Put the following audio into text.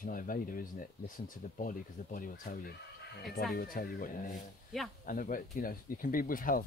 Ayurveda, isn't it? Listen to the body, because the body will tell you. The body will tell you what you need. Yeah. And you know, you can be with health.